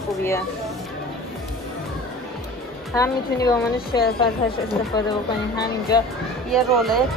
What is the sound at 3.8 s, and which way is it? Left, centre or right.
Speech, left.